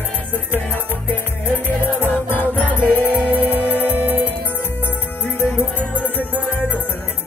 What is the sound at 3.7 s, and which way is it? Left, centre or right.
Music, right.